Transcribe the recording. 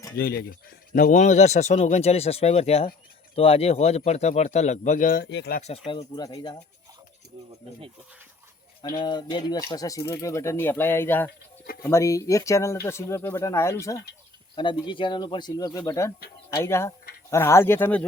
જોઈ લેજો, 99,639 સબસ્ક્રાઈબર થયા. તો આજે હોજ પડતા પડતા લગભગ 1 લાખ સબસ્ક્રાઈબર પૂરા થઈ જાય અને 2 દિવસ પછી સિલ્વર પ્લે બટનની એપ્લાય આવી જાય. અમારી એક ચેનલને તો silver play button આવેલું છે અને બીજી ચેનલનું પણ silver play button આવી જાય. અને હાલ જે તમે.